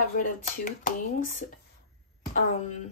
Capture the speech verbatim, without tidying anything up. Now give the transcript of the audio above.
Got rid of two things. Um.